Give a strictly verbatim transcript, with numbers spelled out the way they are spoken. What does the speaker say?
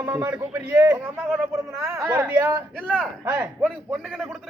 மாமான்னு கூப்பிடுறியே. உங்க அம்மா கூட பிறந்தனா? பிறந்தியா? இல்ல. ஆ. உனக்கு பொண்ணுக்கு என்ன கொடுத்து.